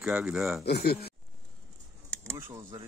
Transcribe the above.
Когда? Вышел.